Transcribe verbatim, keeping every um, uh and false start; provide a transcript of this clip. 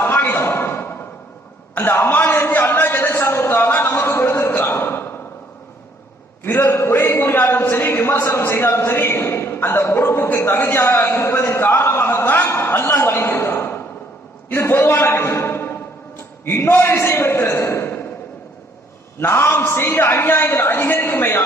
அமானிதம். அந்த அமானிதத்தை அல்லாஹ் ஜல்லஷானு தஆலா நமக்கு கொடுத்திருக்கிறான். பிறர் குறை கூறினாலும் சரி, விமர்சனம் செய்தாலும் சரி, அந்த பொறுப்புக்கு தகுதியாக இருப்பதின் காரணமாகத்தான் அல்லாஹ் வழங்கியிருக்கிறான். இது பொதுவான விதி. இன்னொரு விஷயம் இருக்கிறது. நாம் செய்த அநியாயங்கள் அதிகரிக்குமே.